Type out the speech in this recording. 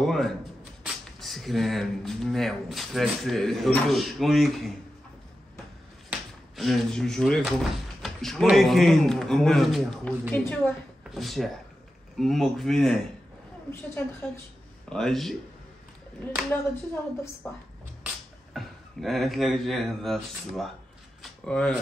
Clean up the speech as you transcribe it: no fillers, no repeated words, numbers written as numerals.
وين سكران ماو فات الحدود. شكون اللي كاين؟ أنا نجيب لكم. شكون اللي كاين؟ كاين شي واحد. ارتاح. أمك فين هي؟ مشات عند خالتي. غتجي؟ لا غتجي غدا في الصباح. قالت لك جاي غدا في الصباح.